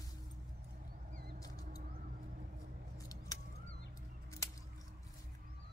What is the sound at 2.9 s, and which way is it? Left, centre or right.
Scissors, centre.